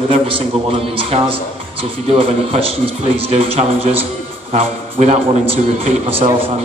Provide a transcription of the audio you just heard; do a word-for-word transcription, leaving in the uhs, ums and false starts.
With every single one of these cars. So if you do have any questions, please do challenge us. Now, without wanting to repeat myself, I'm